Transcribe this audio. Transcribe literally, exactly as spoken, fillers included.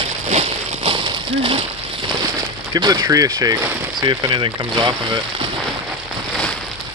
Give the tree a shake. See if anything comes off of it.